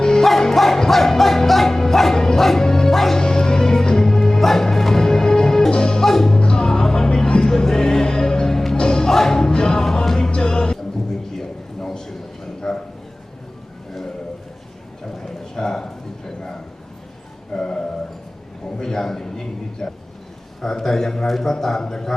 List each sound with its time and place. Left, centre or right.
0.0 s music: left
0.3 s music: centre
2.9 s music: centre
3.2 s music: left
6.4 s music: left
11.3 s a sound: centre
15.0 s a sound: left
21.2 s a man's voice: centre
21.5 s a man's voice: centre